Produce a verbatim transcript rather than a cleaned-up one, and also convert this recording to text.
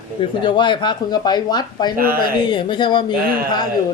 คือคุณจะไหว้พระคุณก็ไปวัดไปนู่นไปนี่ ไม่ใช่ว่ามีหิ้งพระอยู่